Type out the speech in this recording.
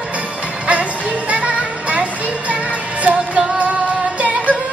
明日は明日そこで。